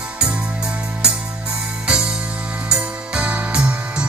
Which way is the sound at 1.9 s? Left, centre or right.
Centre.